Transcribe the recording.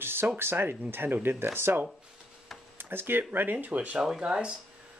Just so excited Nintendo did this. So let's get right into it, shall we, guys?